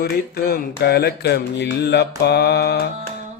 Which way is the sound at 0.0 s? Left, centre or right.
Left.